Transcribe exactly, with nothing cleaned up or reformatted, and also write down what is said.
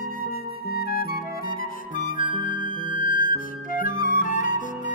(no speech)